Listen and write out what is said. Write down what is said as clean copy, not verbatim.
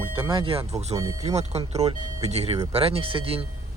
Мультимедіа, двохзонний клімат-контроль, підігріви передніх сидінь.